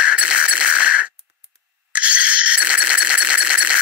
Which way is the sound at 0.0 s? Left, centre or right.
Right.